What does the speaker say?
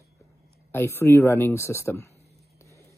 a free running system.